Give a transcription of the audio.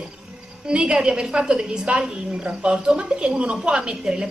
Nega di aver fatto degli sbagli in un rapporto, ma perché uno non può ammettere le